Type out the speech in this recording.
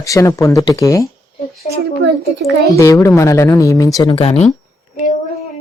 రక్షణ పొందుటకే దేవుడు మనలను నియమించెను గాని.